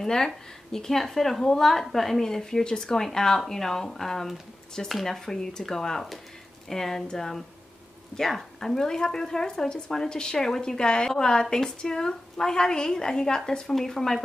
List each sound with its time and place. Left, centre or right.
0.0 s a woman's voice: centre